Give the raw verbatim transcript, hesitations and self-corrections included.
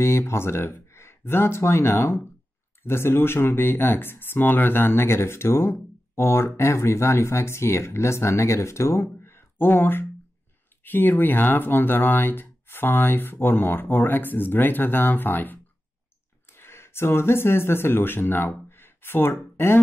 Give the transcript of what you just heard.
Be positive. That's why now the solution will be x smaller than negative two, or every value of x here less than negative two, or here we have on the right five or more, or x is greater than five. So this is the solution now. For